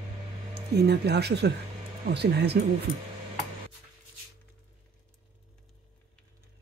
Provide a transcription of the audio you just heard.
Die in der Glasschüssel aus dem heißen Ofen.